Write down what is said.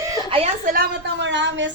Ayan, salamat ng marami.